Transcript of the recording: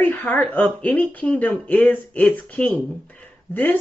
Heart of any kingdom is its king. This